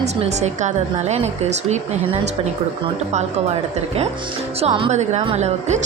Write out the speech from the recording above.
Milk சேர்க்காததுனால எனக்கு sweet enhance பண்ணி கொடுக்கணுன்ட்டு பால்கோவா எடுத்திருக்கேன். ஸோ 50 கிராம் அளவுக்கு.